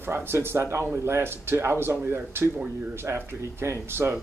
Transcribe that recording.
Since that only lasted I was only there 2 more years after he came. So.